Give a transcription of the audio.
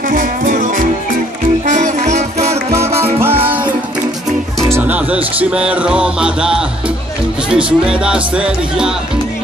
Ξανάρθες ξημερώματα, σβήσουνε τα αστέρια.